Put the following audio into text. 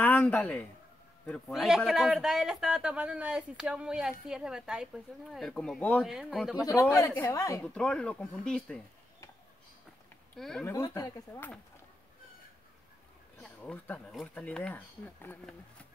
Ándale. Pero por ahí va Sí, es que la verdad él estaba tomando una decisión muy así arrebatada y pues uno. Pero como vos, con tu troll, con tu troll lo confundiste. Pero me gusta. Quiere que se vaya. Me gusta la idea. No, no, no, no.